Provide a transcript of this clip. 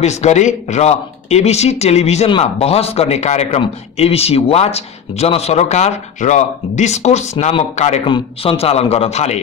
प्रवेश गरे र एबीसी टेलिभिजनमा बहस गर्ने कार्यक्रम एबीसी वाच, जनसरोकार र डिस्कोर्स नामक कार्यक्रम सञ्चालन गर्न थाले।